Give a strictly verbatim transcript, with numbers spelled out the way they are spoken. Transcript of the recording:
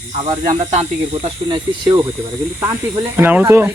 আবার যে আমরা তান্ত্রিকের কথা শুনেছি সেও হতে পারে, কিন্তু তান্ত্রিক হলে মানে আমরা তো।